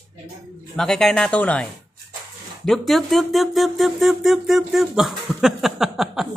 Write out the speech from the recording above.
มาใกล้ๆหน้าตู้หน่อย ดึบดึบดึบดึบดึบดึบดึบดึบดึบดึบ